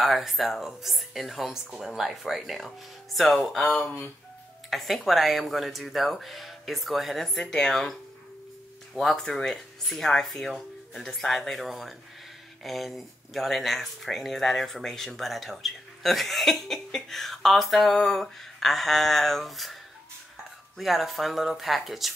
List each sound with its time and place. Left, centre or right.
0.0 s speech: centre
3.8 s speech: left
4.6 s speech: centre